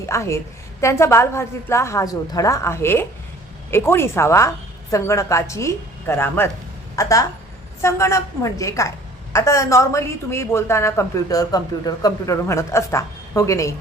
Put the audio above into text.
आहेत. त्यांचा बालभारतीतला हा जो धडा आहे 19वा, संगणकाची करामत. आता संगणक म्हणजे काय? आता नॉर्मली तुम्ही बोलताना computer, computer, computer म्हणत असता, हो की नाही?